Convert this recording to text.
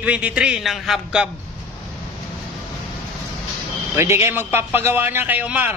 23 ng Hubcap. Pwede kayo magpapagawa niya kay Omar.